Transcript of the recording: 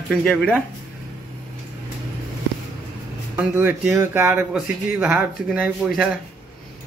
ଟଙ୍କିଆ ବିଡ଼ା। ବନ୍ଧୁ, ATM card ପଶିଛି, ବାହାରୁଛି କି ନାହିଁ ପଇସା।